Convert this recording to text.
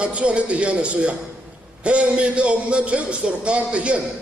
Chuan heti hian a sawi a, heng mite awmna theuh sorkar te hian.